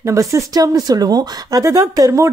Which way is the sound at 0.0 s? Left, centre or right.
Right.